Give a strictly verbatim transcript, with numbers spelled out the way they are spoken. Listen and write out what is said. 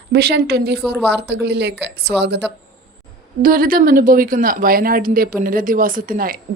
Vision twenty four വാർത്തകളിലേക്ക് സ്വാഗതം. ദുരിതമനുഭവിക്കുന്ന വയനാടിന്റെ പുനരധിവാസത്തിനായി.